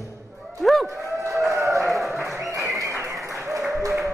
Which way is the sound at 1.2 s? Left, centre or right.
Right.